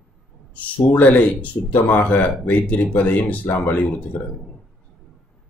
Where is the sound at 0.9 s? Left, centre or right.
Left.